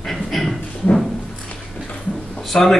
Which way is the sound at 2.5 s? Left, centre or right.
Centre.